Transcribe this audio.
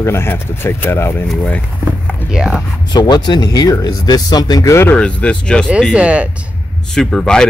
We're gonna have to take that out anyway. Yeah. So what's in here? Is this something good or is this just the Super Vita?